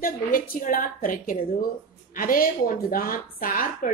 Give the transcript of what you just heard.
முயற்சிகளால் பிறக்கிறதோ அதே போன்றுதான்.